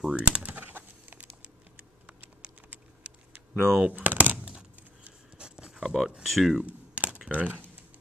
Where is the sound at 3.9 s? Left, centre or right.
Right.